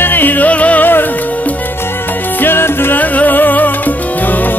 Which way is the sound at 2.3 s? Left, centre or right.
Left.